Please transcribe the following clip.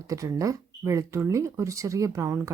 എടുത്തിട്ടുണ്ട്. വെളുത്തുള്ളി ഒരു ചെറിയ ബ്രൗൺ.